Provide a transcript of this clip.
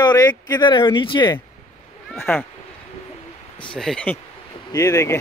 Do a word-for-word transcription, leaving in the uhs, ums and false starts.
और एक किधर है? वो नीचे है। हाँ सही। ये देखें।